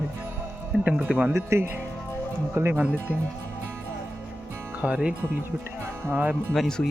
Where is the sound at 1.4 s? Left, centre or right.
Right.